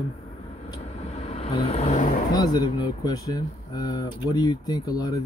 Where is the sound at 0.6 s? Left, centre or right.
Left.